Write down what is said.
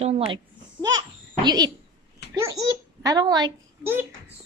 Don't like. Yeah. You eat. You eat. I don't like. Eat.